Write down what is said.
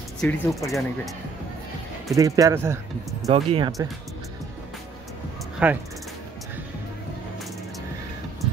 सीढ़ी से ऊपर जाने के। ये देखिए प्यारा सा डॉगी है यहाँ पे। हाय।